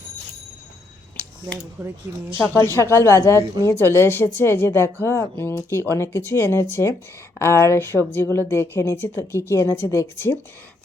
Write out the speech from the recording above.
সকাল সকাল বাজার নিয়ে চলে এসেছে। এই যে দেখো কি অনেক কিছু এনেছে, আর সবজিগুলো দেখে নিচ্ছি, তো কী কী এনেছে দেখছি।